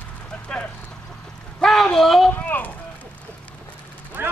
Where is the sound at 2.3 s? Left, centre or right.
Left.